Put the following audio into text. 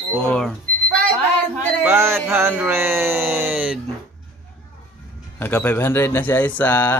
4. 500. 500. Nagka 500 na si Aisa.